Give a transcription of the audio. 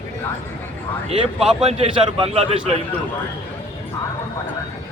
ఏం పాపం చేశారు బంగ్లాదేశ్లో హిందువులు?